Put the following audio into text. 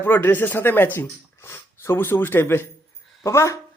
পুরো ড্রেসের সাথে ম্যাচিং, সবুজ সবুজ টাইপের। বাবা।